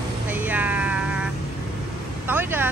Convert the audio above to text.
Thì tối